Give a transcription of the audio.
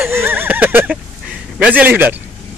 Mensen lief dat.